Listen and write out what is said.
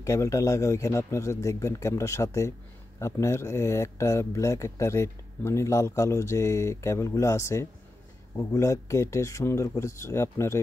কেবলটা লাগা ওইখানে আপনার দেখবেন ক্যামেরার সাথে আপনার একটা ব্ল্যাক একটা রেড, মানে লাল কালো যে কেবলগুলো আছে ওগুলা কেটে সুন্দর করে আপনার।